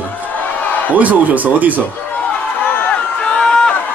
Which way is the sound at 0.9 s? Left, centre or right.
Right.